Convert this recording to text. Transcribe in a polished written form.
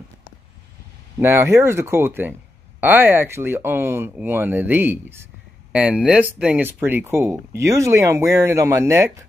Now, here's the cool thing. I actually own one of these, and this thing is pretty cool. Usually I'm wearing it on my neck.